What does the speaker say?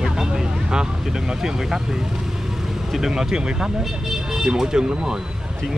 Với khách đi. Hả? Chị đừng nói chuyện với khách đi. Chị đừng nói chuyện với khách đấy. Chị mỏi chân lắm rồi. Chị.